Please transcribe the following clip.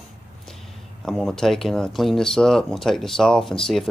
I'm going to take and clean this up. We'll take this off and see if